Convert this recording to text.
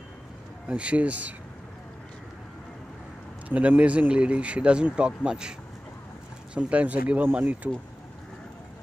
And she's an amazing lady. She doesn't talk much. Sometimes I give her money too.